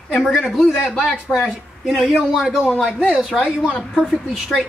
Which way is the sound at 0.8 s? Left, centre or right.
Centre.